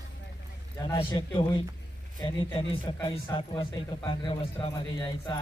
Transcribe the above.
ज्यांना शक्य होईल त्यांनी त्यांनी सकाळी 7 वाजता इथं पांढऱ्या वस्त्रामध्ये यायचं.